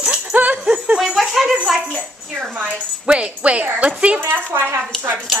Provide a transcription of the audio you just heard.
Wait, what kind of like, here, Mike. Wait, wait, Here, let's see. Don't ask why I have this right beside.